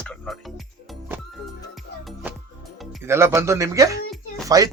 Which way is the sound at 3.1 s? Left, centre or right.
Centre.